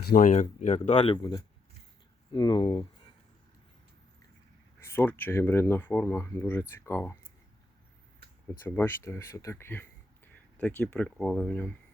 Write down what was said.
Знаю, як далі буде. Ну, сорт чи гібридна форма дуже цікава. Оце бачите, ось такі приколи в ньому.